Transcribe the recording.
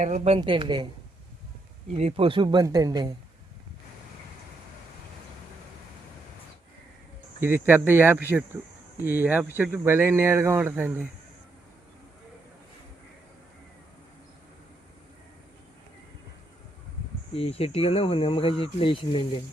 ఎర్ర బంతి అండి, ఇది పసుపు బంతి అండి. ఇది పెద్ద వేప చెట్టు. ఈ వేప చెట్టు భలే నీడగా ఉంటుందండి. ఈ చెట్టు కింద ఒక నిమ్మకాయ చెట్టు వేసిందండి.